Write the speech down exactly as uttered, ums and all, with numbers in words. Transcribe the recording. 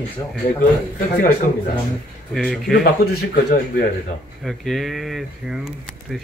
네, 그거 세팅할 겁니다. 예, 이렇게 이름 바꿔주실 거죠, 엔브이알에서? 여기에 지금.